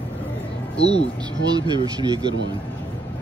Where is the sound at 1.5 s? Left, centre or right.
Centre.